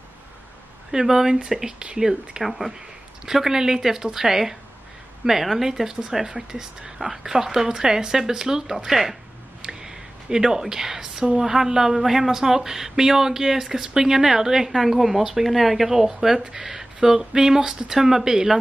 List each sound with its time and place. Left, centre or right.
0.9 s speech: centre
3.4 s speech: centre
8.7 s speech: centre
9.6 s a sound: right
11.3 s speech: centre
14.7 s speech: centre